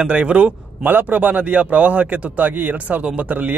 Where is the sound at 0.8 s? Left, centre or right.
Right.